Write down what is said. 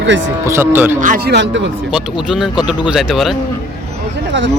75। 80 ভাঙতে বলছি। কত ওজনে কতটুকু যাইতে পারে?